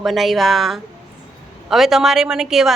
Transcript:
બનાવ્યા. હવે તમારે મને કહેવાનું.